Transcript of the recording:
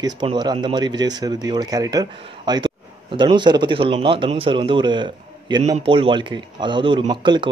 Kiss பண்ணுவார். அந்த மாதிரி விஜய் சேதுபதியோட கேரக்டர். இது தனுஷ் சாரை பற்றி சொல்லணும்னா, தனுஷ் சார் வந்து ஒரு எண்ணம் போல் வாழ்க்கை, அதாவது ஒரு மக்களுக்கு.